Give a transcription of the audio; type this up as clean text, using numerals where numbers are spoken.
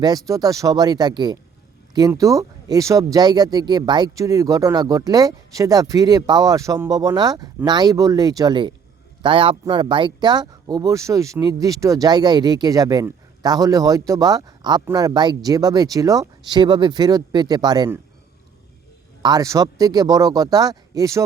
ব্যস্ততা সবারই থাকে, কিন্তু এসব জায়গা থেকে বাইক চুরির ঘটনা ঘটলে সেটা ফিরে পাওয়ার সম্ভাবনা নাই বললেই চলে। তাই আপনার বাইকটা অবশ্যই নির্দিষ্ট জায়গায় রেখে যাবেন, তাহলে হয়তোবা আপনার বাইক যেভাবে ছিল সেভাবে ফেরত পেতে পারেন। আর সবথেকে বড় কথা, এসব।